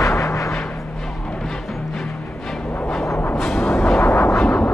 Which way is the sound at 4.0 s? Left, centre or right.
Left.